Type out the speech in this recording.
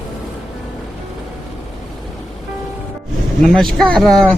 नमस्कार.